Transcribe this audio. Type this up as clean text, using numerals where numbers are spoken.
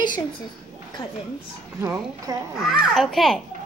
Cousins. Okay. Okay.